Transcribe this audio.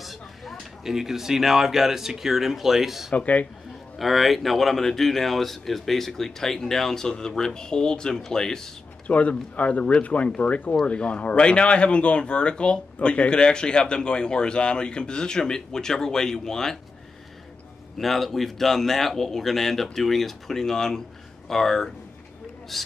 And you can see now I've got it secured in place. Okay. All right, now what I'm going to do now is basically tighten down so that the rib holds in place. So are the ribs going vertical or are they going horizontal? Right now I have them going vertical, but you could actually have them going horizontal. You can position them whichever way you want. Now that we've done that, what we're going to end up doing is putting on our